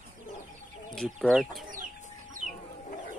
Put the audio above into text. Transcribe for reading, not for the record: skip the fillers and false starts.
De perto.